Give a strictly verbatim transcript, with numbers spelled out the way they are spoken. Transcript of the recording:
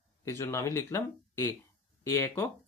এই জন্য আমি লিখলাম এ, এ একক।